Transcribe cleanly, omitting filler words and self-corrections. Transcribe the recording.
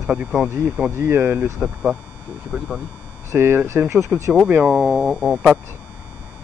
Sera du candy, et candy le stocke pas. C'est quoi du candy? C'est la même chose que le sirop, mais en pâte.